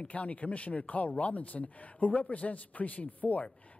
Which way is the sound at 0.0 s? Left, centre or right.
Left.